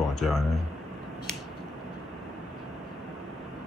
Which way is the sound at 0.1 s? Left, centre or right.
Centre.